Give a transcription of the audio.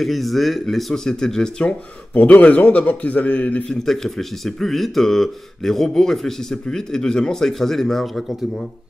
Les sociétés de gestion pour deux raisons. D'abord, les fintechs réfléchissaient plus vite, les robots réfléchissaient plus vite, et deuxièmement, ça écrasait les marges. Racontez-moi.